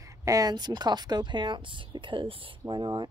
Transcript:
And some Costco pants, because why not?